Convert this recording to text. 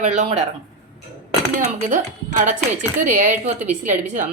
വെള്ളവും കൂടെ ഇറങ്ങും. ഇനി നമുക്കിത് അടച്ച് വെച്ചിട്ട് ഒരു 7-10 വിസിലടുപ്പിച്ച്.